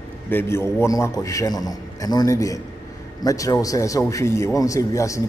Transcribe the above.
Baabi ɔwɔ no akɔhwehwɛ no, ɛno ne deɛ mɛkyerɛ wo sɛ ɛsɛ wohwɛ yie. Wɔn sɛ wiase.